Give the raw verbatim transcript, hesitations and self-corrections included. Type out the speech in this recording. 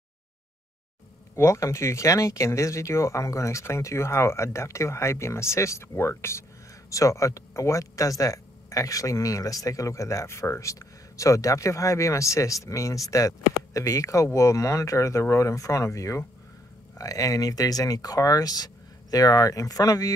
Welcome to YouCanic. In this video, I'm gonna explain to you how Adaptive High Beam Assist works. So uh, what does that actually mean? Let's take a look at that first. So Adaptive High Beam Assist means that the vehicle will monitor the road in front of you, and if there's any cars there are in front of you,